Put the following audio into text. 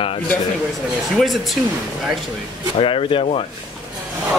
You definitely wasted a wish. You wasted two, actually. I got everything I want.